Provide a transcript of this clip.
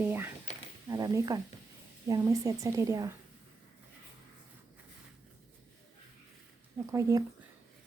เอาแบบนี้ก่อน ยังไม่เสร็จซะทีเดียว แล้วก็เย็บ